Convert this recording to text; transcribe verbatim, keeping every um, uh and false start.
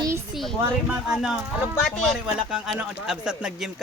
Kunwari ma'am, ano, kunwari wala kang ano, absat nag-gym ka.